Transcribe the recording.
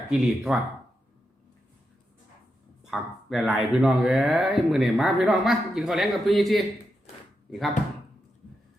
กิริทอด ผักหลายๆพี่น้องเอ้ยมื้อนี้มาพี่น้องมากินข้าวแลงกับพี่สิ นี่ครับ